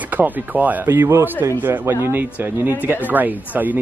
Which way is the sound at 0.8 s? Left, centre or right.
Right.